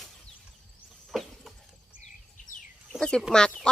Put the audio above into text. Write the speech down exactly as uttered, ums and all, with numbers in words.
ก็สิหมัก.